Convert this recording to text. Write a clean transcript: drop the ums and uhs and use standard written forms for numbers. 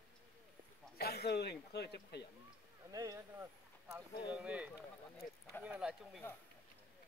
Sang dư hình khơi chấp khiển. Này, nhưng mà là trung bình.